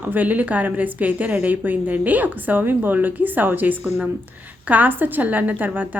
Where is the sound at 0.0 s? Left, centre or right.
Right.